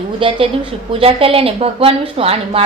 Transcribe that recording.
उद्याच्या दिवशी पूजा केल्याने भगवान विष्णू आणि